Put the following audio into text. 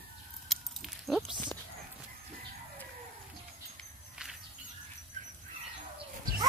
Oops.